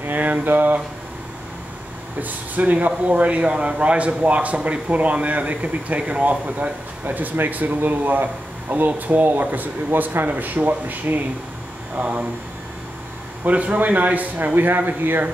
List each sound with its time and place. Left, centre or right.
0.0 s a sound: right
2.2 s speech: right
13.4 s speech: right